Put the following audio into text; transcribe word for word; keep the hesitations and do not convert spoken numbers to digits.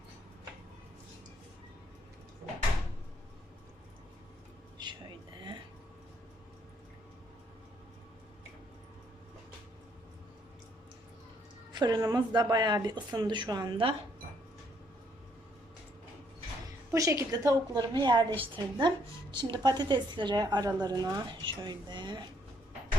Şöyle. Fırınımız da bayağı bir ısındı şu anda. Bu şekilde tavuklarımı yerleştirdim. Şimdi patatesleri aralarına şöyle.